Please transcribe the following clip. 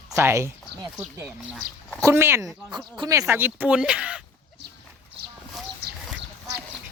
ใส่ แม่สุดแดงนะ คุณแม่น คุณแม่สาวญี่ปุ่น